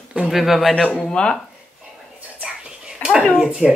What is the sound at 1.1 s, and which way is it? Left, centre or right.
Speech, left.